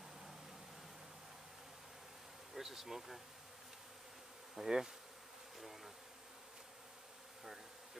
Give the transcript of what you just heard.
Where's the smoker? Right here. I don't wanna hurt her.